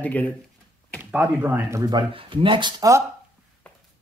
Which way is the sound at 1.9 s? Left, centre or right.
Right.